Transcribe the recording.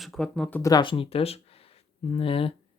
Przykład, no to drażni też.